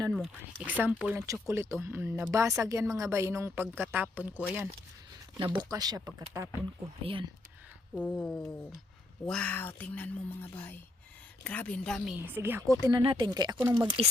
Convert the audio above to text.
Mo. Example ng chocolate, oh. Nabasag yan, mga bay, nung pagkatapon ko. Ayan. Nabukas siya pagkatapon ko. Ayan. Oh. Wow, tingnan mo, mga bay. Grabe, ang dami. Sige, hakutin na natin kay ako nang mag